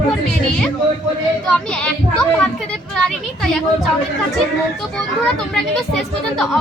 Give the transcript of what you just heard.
বেরিয়ে তো আমি একদম ভাত খেতে পারিনি, তাই এখন চাউমিন খাচ্ছি। তো বন্ধুরা, তোমরা কিন্তু শেষ পর্যন্ত।